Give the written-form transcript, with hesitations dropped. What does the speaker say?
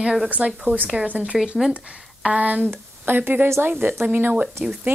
Hair looks like post-keratin treatment, and I hope you guys liked it. Let me know what you think.